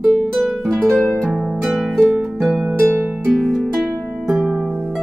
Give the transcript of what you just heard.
(no speech)